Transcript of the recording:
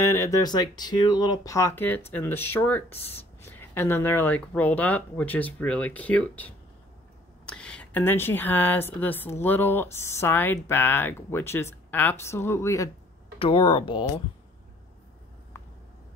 And there's like two little pockets in the shorts, and then they're like rolled up, which is really cute. And then she has this little side bag, which is absolutely adorable.